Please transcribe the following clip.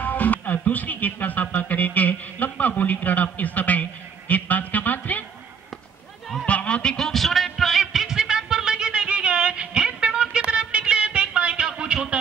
दूसरी गेंद का सामना करेंगे। लंबा bowling run up इस समय गेंदबाज का मात्र। बहुत ही खूबसूरत ड्राइव, ठीक से बैट पर लगी नहीं है, गेंद मैदान की तरफ निकले, देखना है क्या कुछ होता।